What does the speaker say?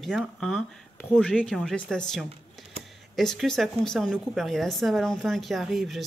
Bien un projet qui est en gestation. Est-ce que ça concerne le couple? Alors, il y a la Saint-Valentin qui arrive, je